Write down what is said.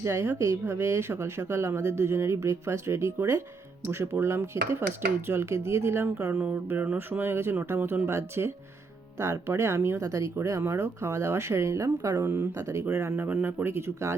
যাই হোক, এইভাবে সকাল সকাল আমাদের দুজনেরই ব্রেকফাস্ট রেডি করে বসে পড়লাম খেতে। ফার্স্টে উজ্জ্বলকে দিয়ে দিলাম, কারণ ওর বেরোনোর সময় হয়ে গেছে, 9টা মতন বাজছে। তারপরে আমিও তাড়াতাড়ি করে আমারও খাওয়া দাওয়া সেরে নিলাম, কারণ তাড়াতাড়ি করে রান্নাবান্না করে কিছু কাজ।